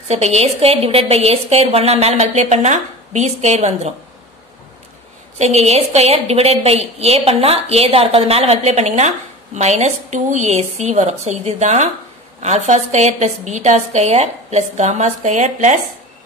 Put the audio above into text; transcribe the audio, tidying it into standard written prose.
So இப்போ a square divided by a square ஒன்னா மேலே மல்டிப்ளை பண்ணா பி ஸ்கொயர் வந்துடும். ஸோ இங்கே a square divided by a பண்ணா ஏ தான் இருக்கும். அது மேலே மல்டிப்ளை பண்ணீங்கன்னா -2ac வரும். ஸோ இதுதான் alpha square plus beta square plus gamma square plus.